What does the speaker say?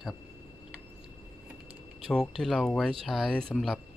ครับ โช้คที่เราไว้ใช้สำหรับ